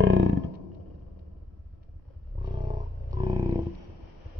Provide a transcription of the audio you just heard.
(no speech)